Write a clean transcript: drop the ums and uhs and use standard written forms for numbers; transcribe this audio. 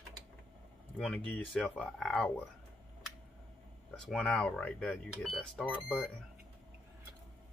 You want to give yourself an hour. That's 1 hour right there. You hit that start button.